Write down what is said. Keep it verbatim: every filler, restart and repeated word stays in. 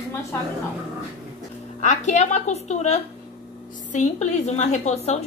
Desmanchar ali não. Aqui é uma costura simples, uma reposição de